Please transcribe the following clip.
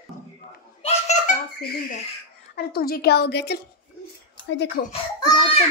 क्या फीलिंग है। अरे तुझे क्या हो गया, चल। अरे देखो।